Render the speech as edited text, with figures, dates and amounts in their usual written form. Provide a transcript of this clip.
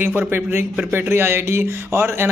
For preparatory IIT or